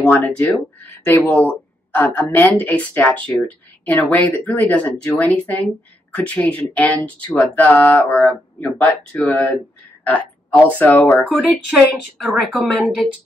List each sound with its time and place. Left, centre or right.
0.0 s speech: left
10.6 s speech: left
11.7 s a woman's voice: centre